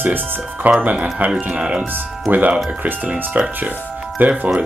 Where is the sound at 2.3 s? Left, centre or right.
Right.